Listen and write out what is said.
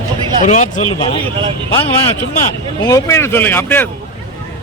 ஒரு வார்த்தை சொல்லுப்பா. வாங்க வாங்க, சும்மா உங்கள் ஒப்பீனியன் சொல்லுங்க அப்படியே.